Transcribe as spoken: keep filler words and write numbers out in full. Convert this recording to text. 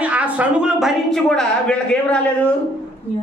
ఆ సణుగులు భరించి కూడా వీళ్ళకి ఏం రాలేదు?